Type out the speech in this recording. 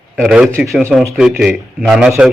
रयत शिक्षण संस्थेचे नानासाहेब.